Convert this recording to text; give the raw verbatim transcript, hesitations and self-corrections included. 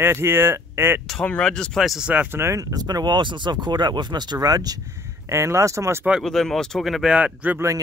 Out here at Tom Rudge's place this afternoon. It's been a while since I've caught up with Mister Rudge, and last time I spoke with him I was talking about dribbling.